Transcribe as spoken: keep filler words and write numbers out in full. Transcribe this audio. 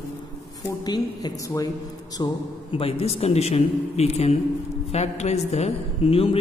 fourteen x y. So by this condition we can factorize the numerator.